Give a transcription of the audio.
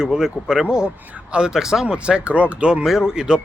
Велику перемогу, але так само це крок до миру і до.